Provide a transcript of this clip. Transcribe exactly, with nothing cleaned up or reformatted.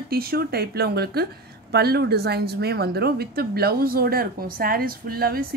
Tissue டைப்பில் உங்களுக்கு பல்லு டிசைன்ஸுமே வந்துடும். வித் ப்ளவுஸோடு இருக்கும். சாரீஸ் ஃபுல்லாகவே.